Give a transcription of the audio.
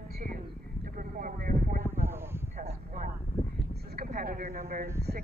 2 to perform their fourth level test 1. This is competitor number 6.